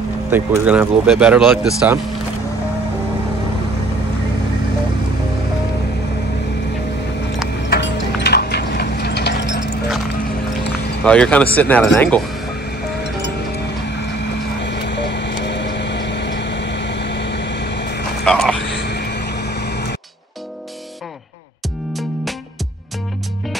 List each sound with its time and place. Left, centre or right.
0.3 s speech: centre
7.6 s ratchet: left
11.1 s speech: centre
13.8 s vehicle: left
18.2 s a sound: centre
18.7 s vehicle: left